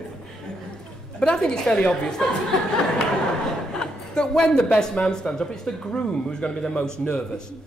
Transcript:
But I think it's fairly obvious that when the best man stands up, it's the groom who's going to be the most nervous.